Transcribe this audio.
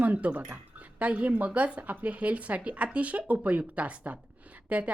म्हणतो बघा. तर हे मगज आपल्या हेल्थसाठी अतिशय उपयुक्त असतात. त्या.